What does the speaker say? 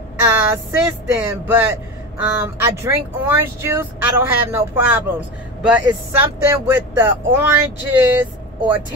Since then, but I drink orange juice. I don't have no problems. But it's something with the oranges or